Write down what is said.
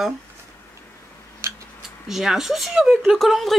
J'ai un souci avec le calendrier.